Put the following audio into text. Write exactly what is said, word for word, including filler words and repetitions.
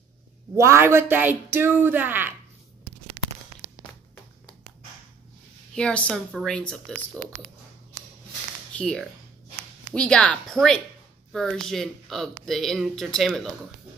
Why would they do that? Here are some variants of this logo. Here, we got a print version of the entertainment logo.